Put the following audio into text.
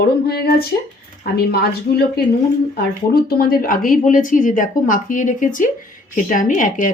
গরম হয়ে গেছে। আমি মাছগুলোকে নুন আর হলুদ তোমাদের আগেই বলেছি যে দেখো মাখিয়ে রেখেছি, সেটা আমি একে।